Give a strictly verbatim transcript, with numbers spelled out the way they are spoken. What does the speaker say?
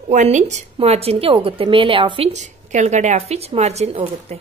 One inch ಮಾರ್ಜಿನ್ಗೆ ಹೋಗುತ್ತೆ. ಮೇಲೆ half inch, ಕೆಳಗಡೆ half inch margin ಹೋಗುತ್ತೆ.